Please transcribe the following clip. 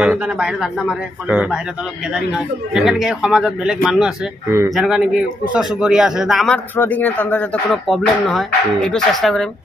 তাৰমানে বাহিৰত আড্ডা মাৰে, কলেজৰ বাহিৰত অলপ গেডাৰিং হয়, যেনেকৈ নেকি সমাজত বেলেগ মানুহ আছে, যেনেকুৱা নেকি ওচৰ চুবুৰীয়া আছে, যাতে আমাৰ থ্ৰু দি কিনে তাহাঁতৰ যাতে কোনো প্ৰব্লেম নহয়, এইটো চেষ্টা কৰিম।